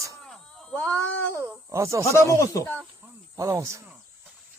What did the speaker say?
와우. 왔어, 왔어. 받아 먹었어. 받아 먹었어.